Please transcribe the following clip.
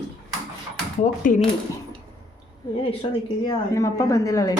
ಹೋಗ್ತೀನಿ. ಏನು ಇಷ್ಟೊಂದು ಇಕ್ಕಿದ್ಯಾ? ನಿಮ್ಮಪ್ಪ ಬಂದಿಲ್ಲ.